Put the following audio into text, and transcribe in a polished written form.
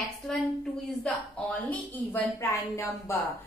Next one, 2 is the only even prime number.